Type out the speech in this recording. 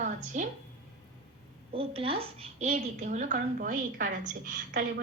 আছে, ও প্লাস এ দিতে হলো, কারণ বয় একার আছে। তাহলে।